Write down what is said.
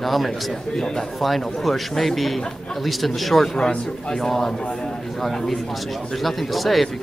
Economics, that final push may be, at least in the short run, beyond the immediate decision. There's nothing to say if you